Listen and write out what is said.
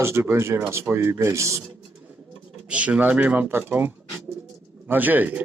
Każdy będzie miał swoje miejsce. Przynajmniej mam taką nadzieję.